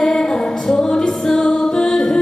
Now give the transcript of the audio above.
I told you so, but